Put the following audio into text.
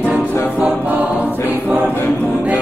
Two for Paul, three for him who